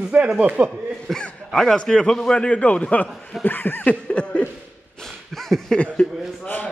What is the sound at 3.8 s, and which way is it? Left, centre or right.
Chuckle, centre.